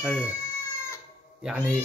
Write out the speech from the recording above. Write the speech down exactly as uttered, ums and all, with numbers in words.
Haye. Yacni.